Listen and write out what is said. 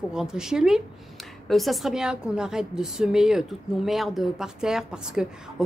Pour rentrer chez lui. Ça serait bien qu'on arrête de semer toutes nos merdes par terre parce que au